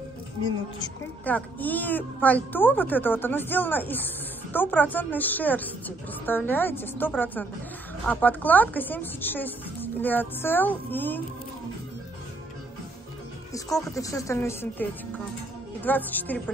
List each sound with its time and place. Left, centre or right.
0.7 s speech: centre
13.5 s speech: centre